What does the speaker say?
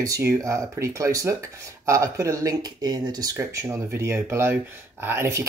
Gives you a pretty close look. I put a link in the description on the video below, and if you